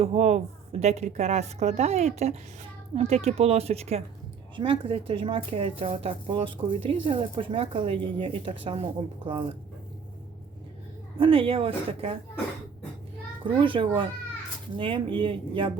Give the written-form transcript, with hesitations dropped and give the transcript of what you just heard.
Його в декілька разів складаєте, такі полосочки. Жмякаєте, жмякаєте, отак полоску відрізали, пожмякали її і так само обклали. У мене є ось таке кружево, ним і я.